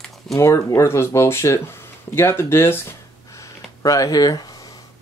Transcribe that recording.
More worthless bullshit. You got the disc right here.